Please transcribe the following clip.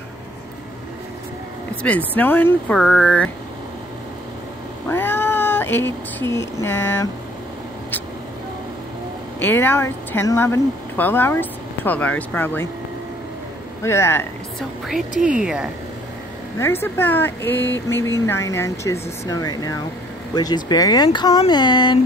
It's been snowing for, well, 8 hours, 10, 11, 12 hours? 12 hours probably. Look at that. It's so pretty. There's about 8, maybe 9 inches of snow right now, which is very uncommon.